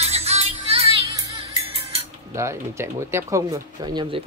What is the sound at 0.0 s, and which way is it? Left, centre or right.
Music, right.